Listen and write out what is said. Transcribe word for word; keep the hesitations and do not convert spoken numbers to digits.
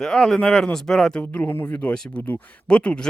Але, напевно, збирати в другому відосі буду, бо тут вже.